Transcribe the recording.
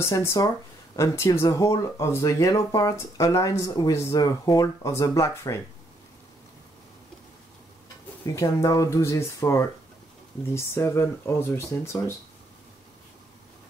Sensor until the hole of the yellow part aligns with the hole of the black frame. You can now do this for the 7 other sensors.